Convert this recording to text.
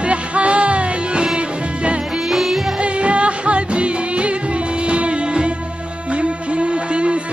بحالي داري يا حبيبي، يمكن تنسى.